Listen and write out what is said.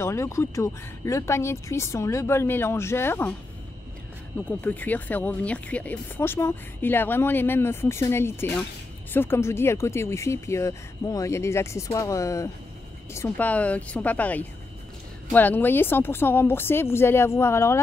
Le couteau, le panier de cuisson, le bol mélangeur. Donc on peut cuire, faire revenir, cuire. Et franchement, il a vraiment les mêmes fonctionnalités, hein. Sauf, comme je vous dis, il y a le côté Wi-Fi. Puis bon, il y a des accessoires qui sont pas pareils. Voilà, donc vous voyez, 100% remboursé. Vous allez avoir, alors là,